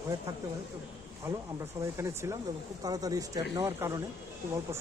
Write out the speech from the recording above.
হয়ে থাকতে পারে। তো ভালো, আমরা সবাই এখানে ছিলাম এবং খুব তাড়াতাড়ি স্টেপ নেওয়ার কারণে খুব অল্প।